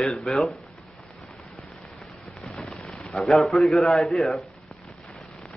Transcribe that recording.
Is, Bill? I've got a pretty good idea.